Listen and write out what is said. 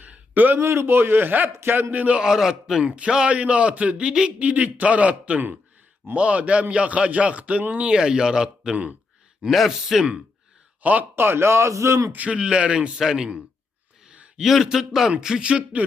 Ömür boyu hep kendini arattın, kainatı didik didik tarattın. Madem yakacaktın niye yarattın? Nefsim, Hakka lazım küllerin senin. Yırtıktan küçüktür.